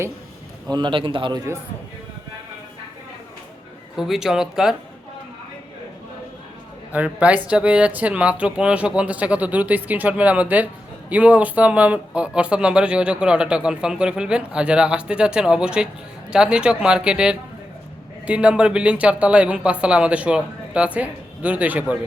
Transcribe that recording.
ওড়নাটা কিন্তু আরও জোস, খুবই চমৎকার। আর প্রাইসটা পেয়ে যাচ্ছেন মাত্র 1550 টাকা। তো দ্রুত স্ক্রিনশট মেরে আমাদের ইমো হোয়াটসঅ্যাপ নাম্বারে যোগাযোগ করে অর্ডারটা কনফার্ম করে ফেলবেন। আর যারা আসতে চাচ্ছেন অবশ্যই চাঁদনি চক মার্কেটের 3 নম্বর বিল্ডিং, চারতলা এবং পাঁচতলা আমাদের শোটা আছে, দ্রুত এসে পড়বেন।